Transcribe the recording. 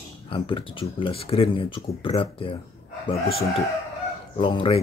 Hampir 17 grain ya, cukup berat ya. Bagus untuk long range.